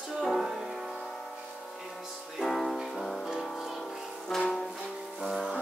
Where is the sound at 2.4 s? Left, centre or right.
Centre.